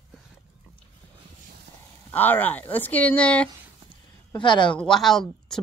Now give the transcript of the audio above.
All right, let's get in there. We've had a wild